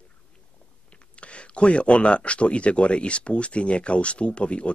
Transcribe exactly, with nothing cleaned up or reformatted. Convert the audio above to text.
Ko je ona što ide gore iz pustinje kao stupovi od